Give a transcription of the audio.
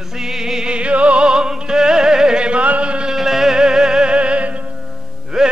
ציון תמלא.